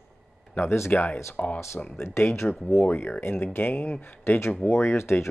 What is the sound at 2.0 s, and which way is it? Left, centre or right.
Speech, left.